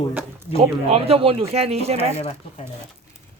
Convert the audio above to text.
ครบอ๋อมันจะวนอยู่แค่นี้ใช่ไหม ทุกแคนเลยปะทุกแคนเลยปะ